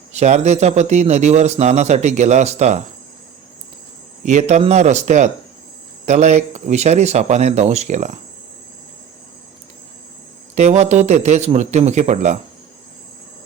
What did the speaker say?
शारदेचा पती नदीवर स्नानासाठी गेला असता येताना रस्त्यात त्याला एक विषारी सापाने दंश केला, तेव्हा तो तेथेच मृत्युमुखी पडला.